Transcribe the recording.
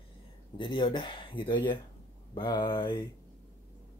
Jadi ya udah gitu aja. Bye.